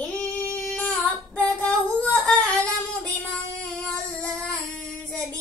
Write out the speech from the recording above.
إن ربك هو أعلم بمن ضل عن.